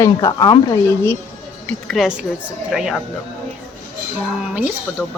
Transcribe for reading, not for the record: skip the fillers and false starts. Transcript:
Амбра її підкреслює цю троянду. Мені сподобалося.